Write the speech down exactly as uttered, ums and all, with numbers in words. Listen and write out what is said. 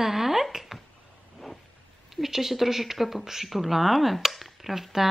Tak? Jeszcze się troszeczkę poprzytulamy, prawda?